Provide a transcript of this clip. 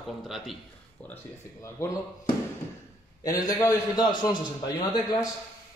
Contra ti, por así decirlo, ¿de acuerdo? En el teclado digital son 61 teclas.